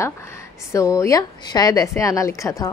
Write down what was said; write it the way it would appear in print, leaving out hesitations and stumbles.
सो या शायद ऐसे आना लिखा था।